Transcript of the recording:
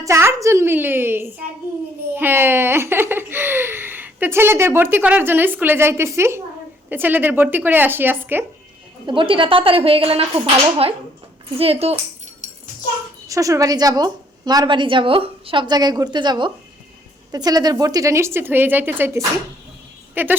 চারজন মিলে। হ্যাঁ, তো ছেলেদের ভর্তি করার জন্য স্কুলে যাইতেছি। তো ছেলেদের ভর্তি করে আসি আজকে। তো ভর্তিটা তাড়াতাড়ি হয়ে গেলে না খুব ভালো হয়, যেহেতু শ্বশুর বাড়ি যাব, মার বাড়ি যাব, সব জায়গায় ঘুরতে যাব। তো ছেলেদের ভর্তিটা নিশ্চিত হয়ে যাইতে চাইতেছি। তো।